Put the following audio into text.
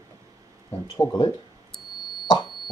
and toggle it.